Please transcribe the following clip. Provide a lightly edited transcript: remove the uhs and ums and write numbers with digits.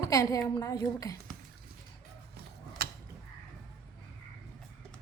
ပန်းကန်ထည့်အောင်မလားရိုးပန်းကန်။